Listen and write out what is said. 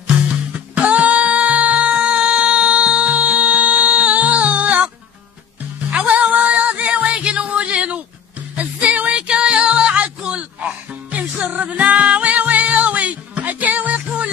جربنا وي وي وي.